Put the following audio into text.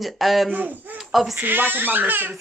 Obviously Wagamama's, there was